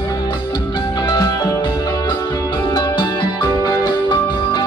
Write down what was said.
(no speech)